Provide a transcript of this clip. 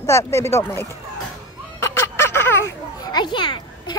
That baby goat make? I can't.